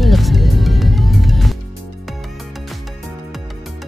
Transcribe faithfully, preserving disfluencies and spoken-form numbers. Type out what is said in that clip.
Looks good.